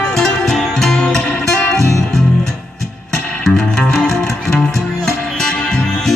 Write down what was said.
(no speech)